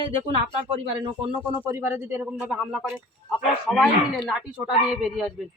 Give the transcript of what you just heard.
দেখুন, আপনার পরিবারে নোক অন্য কোনো পরিবারে যদি এরকমভাবে হামলা করে, আপনারা সবাই মিলে লাঠি সোটা নিয়ে বেরিয়ে আসবেন।